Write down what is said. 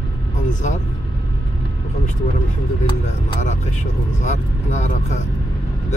Anẓar. Ruxa mamec twaram, lḥemdulillah, nhar-a qa iccat unẓar, nhar-a qa d